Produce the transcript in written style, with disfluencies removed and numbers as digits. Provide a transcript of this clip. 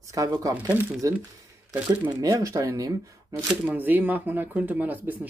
Skywalker am Kämpfen sind. Da könnte man mehrere Steine nehmen und dann könnte man See machen und dann könnte man das ein bisschen